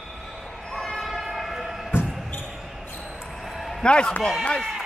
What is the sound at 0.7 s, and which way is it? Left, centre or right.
Train, centre.